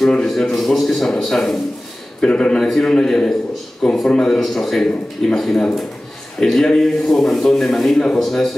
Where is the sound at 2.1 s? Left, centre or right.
Centre.